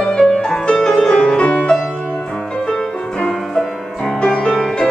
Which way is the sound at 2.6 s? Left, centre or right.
Centre.